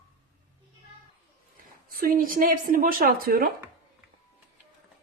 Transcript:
Suyun içine hepsini boşaltıyorum.